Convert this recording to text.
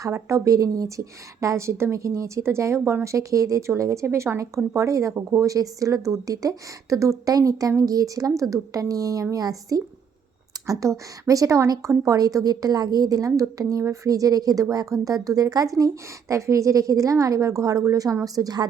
খাবারটাও বেড়ে নিয়েছি, ডাল সিদ্ধ মেখে নিয়েছি। তো যাই হোক, বরমশাই খেয়ে দিয়ে চলে গেছে। বেশ অনেকক্ষণ পরে দেখো ঘোষ এসেছিলো দুধ দিতে, তো দুধটাই নিতে আমি গিয়েছিলাম, তো দুধটা নিয়েই আমি আসছি। তো বেশ এটা অনেকক্ষণ পরেই তো গেটটা লাগিয়ে দিলাম, দুধটা নিয়ে এবার ফ্রিজে রেখে দেবো। এখন তো আর দুধের কাজ নেই, তাই ফ্রিজে রেখে দিলাম। আর এবার ঘরগুলো সমস্ত ঝাড়।